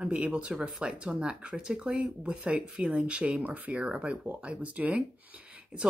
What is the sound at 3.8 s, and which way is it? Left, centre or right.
Speech, right.